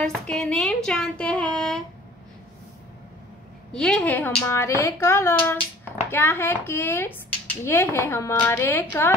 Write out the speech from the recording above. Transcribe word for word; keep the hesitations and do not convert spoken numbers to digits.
के नेम जानते हैं। ये है हमारे कलर्स। क्या है किड्स? ये है हमारे कलर।